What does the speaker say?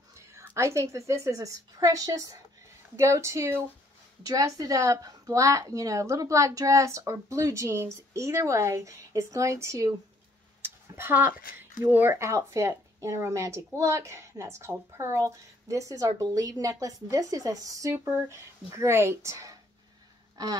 I think that this is a precious go-to, dress it up, black, you know, little black dress or blue jeans. Either way, it's going to pop your outfit in a romantic look, and that's called Pearl. This is our Believe necklace. This is a super great